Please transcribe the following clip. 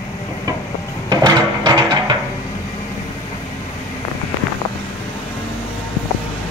(no speech)